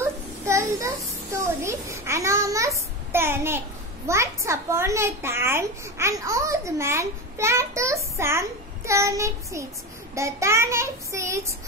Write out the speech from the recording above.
Tell the story Enormous Turnip. Once upon a time, an old man planted some turnip seeds. The turnip seeds